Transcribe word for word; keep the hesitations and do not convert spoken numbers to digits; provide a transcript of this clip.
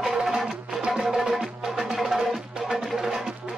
(no speech)